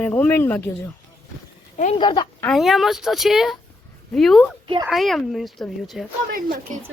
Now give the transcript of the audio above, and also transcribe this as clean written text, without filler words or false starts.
કોમેન્ટમાં કહેજો, એન કરતાં અહીંયા મસ્ત છે વ્યૂ કે અહીંયા મસ્ત વ્યૂ છે? કોમેન્ટમાં કહેજો.